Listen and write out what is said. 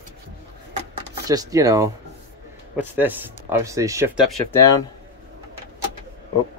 Just, you know, what's this? Obviously, shift up, shift down. Oh.